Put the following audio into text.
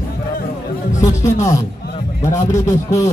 16 all बराबरी के score.